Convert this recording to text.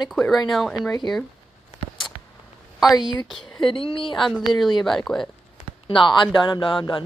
Quit right now and right here. Are you kidding me? I'm literally about to quit. Nah, I'm done, I'm done, I'm done.